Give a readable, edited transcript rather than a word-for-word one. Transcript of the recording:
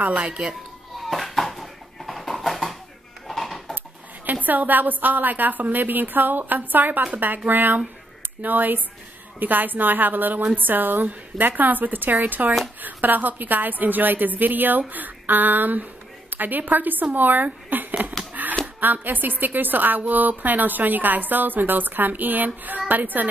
I like it. And so that was all I got from Libbey & Co. I'm sorry about the background noise. You guys know I have a little one, so that comes with the territory. But I hope you guys enjoyed this video. I did purchase some more Etsy stickers, so I will plan on showing you guys those when those come in. But until